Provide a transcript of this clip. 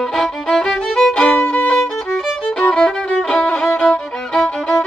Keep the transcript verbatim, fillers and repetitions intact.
(no speech)